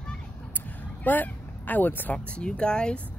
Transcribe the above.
But I will talk to you guys.